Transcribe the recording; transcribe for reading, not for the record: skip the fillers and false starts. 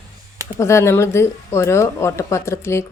അപ്പോൾ അതാ നമ്മളിത് ഓരോ ഓട്ടപാത്രത്തിലേക്ക്.